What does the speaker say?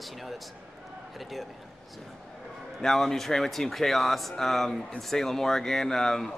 You know, that's how to do it, man. So. Now you train with Team Chaos in Salem, Oregon.